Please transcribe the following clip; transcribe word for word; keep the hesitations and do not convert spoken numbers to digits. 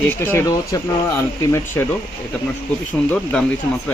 একটা শ্যাডো হচ্ছে আপনার আলটিমেট শ্যাডো, এটা আপনার খুবই সুন্দর, দাম দিচ্ছে মাত্র।